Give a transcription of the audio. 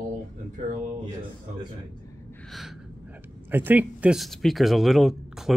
All in parallel? Yes, that's right. I think this speaker's a little close.